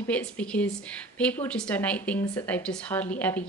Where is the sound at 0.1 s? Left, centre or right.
Centre.